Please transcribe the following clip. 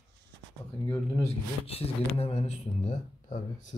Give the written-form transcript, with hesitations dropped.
Bakın gördüğünüz gibi çizginin hemen üstünde. Tabii siz